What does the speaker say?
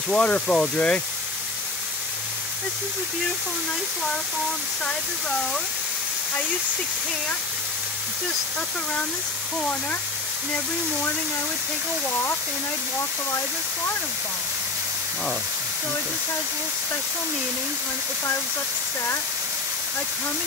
Waterfall, Dre. This is a beautiful, nice waterfall on the side of the road. I used to camp just up around this corner, and every morning I would take a walk, and I'd walk by this waterfall. Oh, so it just has little special meanings. If I was upset, I'd come.